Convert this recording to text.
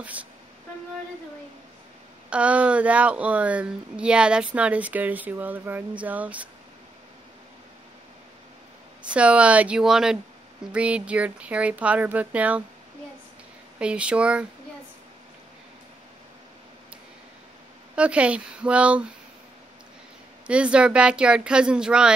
From Lord of the Rings. Oh, that one. Yeah, that's not as good as Duel of Arden's Elves. So, you want to read your Harry Potter book now? Yes. Are you sure? Yes. Okay, well, this is our backyard cousins Ryan.